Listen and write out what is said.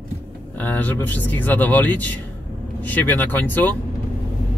Żeby wszystkich zadowolić. Siebie na końcu.